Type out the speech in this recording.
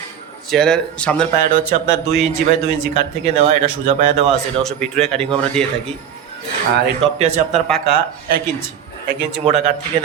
চেয়ারের সামনের পায়াটা হচ্ছে আপনার 2 ইঞ্চি বাই 2 ইঞ্চি কাঠ থেকে নেওয়া, এটা সোজা পায়া দেওয়া আছে, এটা অবশ্য ভিক্টোরিয়া কাটিং আমরা দিয়ে থাকি। আর এই টপটি আছে আপনার পাকা 1 ইঞ্চি, 1 ইঞ্চি মোটা কাঠ থেকে।